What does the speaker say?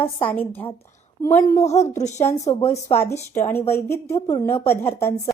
सानिध्यात मनमोहक दृश्यांसोबत स्वादिष्ट आणि वैविध्यपूर्ण पदार्थांचं.